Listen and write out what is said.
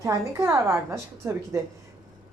Kendin karar verdin aşkım tabii ki de.